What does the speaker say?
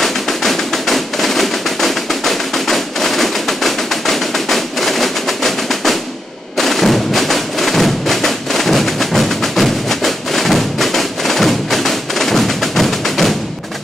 (no speech)